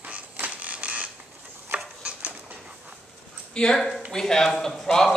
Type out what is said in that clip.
Here we have a problem.